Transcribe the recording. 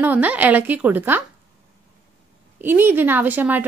ഒന്ന് ഇളക്കി കൊടുക്കാം. ഇനി ഇതിനാവശ്യമായിട്ടുള്ള